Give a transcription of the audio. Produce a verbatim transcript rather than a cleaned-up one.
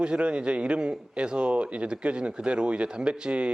실은 이제 이름에서 이제 느껴지는 그대로 이제 단백질.